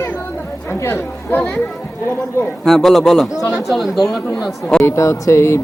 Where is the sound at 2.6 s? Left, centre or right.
Centre.